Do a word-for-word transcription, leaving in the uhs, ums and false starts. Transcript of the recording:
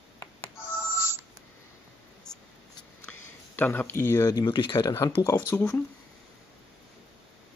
Dann habt ihr die Möglichkeit, ein Handbuch aufzurufen.